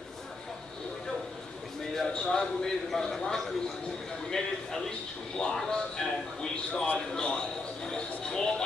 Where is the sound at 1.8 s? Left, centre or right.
Centre.